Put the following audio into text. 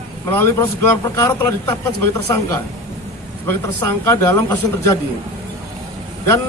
Melalui proses gelar perkara telah ditetapkan sebagai tersangka dalam kasus yang terjadi. Dan